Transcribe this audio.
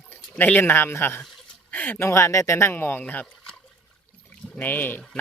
ได้เล่นน้ำนะครับ น้องวานได้แต่นั่งมองนะครับ นี่